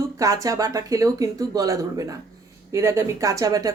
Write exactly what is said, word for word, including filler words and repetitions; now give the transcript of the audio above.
কাঁচা বাটা খেলেও কিন্তু গলা ধরবে না। এর আগে আমি কাঁচা বাটা।